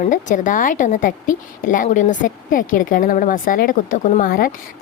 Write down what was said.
ചെറുതായിട്ടൊന്ന് തട്ടി എല്ലാം കൂടി ഒന്ന് സെറ്റാക്കി എടുക്കുകയാണ്. നമ്മുടെ മസാലയുടെ കുത്തൊക്കെ ഒന്ന് മാറാൻ.